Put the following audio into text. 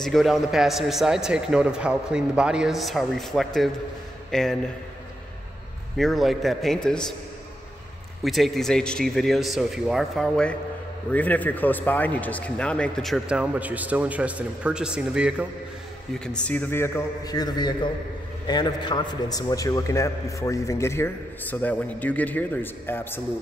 As you go down the passenger side, take note of how clean the body is, how reflective and mirror-like that paint is. We take these HD videos, so if you are far away, or even if you're close by and you just cannot make the trip down, but you're still interested in purchasing the vehicle, you can see the vehicle, hear the vehicle, and have confidence in what you're looking at before you even get here, so that when you do get here, there's absolutely